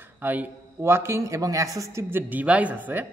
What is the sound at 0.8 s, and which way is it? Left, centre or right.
A man's voice, right.